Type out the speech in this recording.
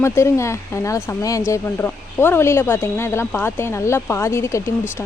நம்ம தெருங்க, அதனால் செம்மையாக என்ஜாய் பண்ணுறோம். போகிற வழியில் பார்த்தீங்கன்னா இதெல்லாம் பார்த்தேன், நல்லா பாதி இது கட்டி முடிச்சிட்டாங்க.